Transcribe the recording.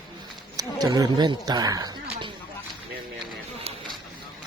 เจริญแว่นตา